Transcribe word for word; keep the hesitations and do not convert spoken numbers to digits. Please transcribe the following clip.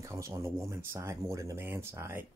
Comes on the woman's side more than the man's side.